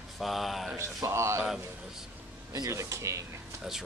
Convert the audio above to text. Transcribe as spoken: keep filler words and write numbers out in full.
Five. There's five. Five of us. And you're the king. That's